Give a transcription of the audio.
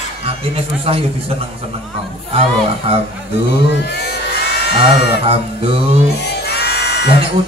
Atine susah ya diseneng-senengno. Alhamdulillah. Alhamdulillah. Lah nek.